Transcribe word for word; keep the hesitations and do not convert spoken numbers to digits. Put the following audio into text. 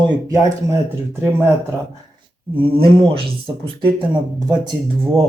п'ять метрів, три метра не може запустити на двадцять два.